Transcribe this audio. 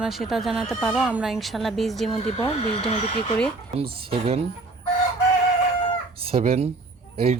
সেটাও জানাতে পারো। আমরা ইনশাল্লাহ বীজ ডিমও দিব, বীজ ডিমও বিক্রি করি। 7 7 8।